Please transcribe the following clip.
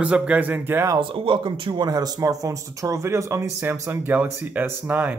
What is up, guys and gals? Welcome to One Ahead of Smartphones tutorial videos on the Samsung Galaxy S9.